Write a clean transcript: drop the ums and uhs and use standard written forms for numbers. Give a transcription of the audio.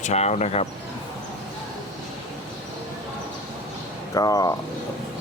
เช้านะครับ ก็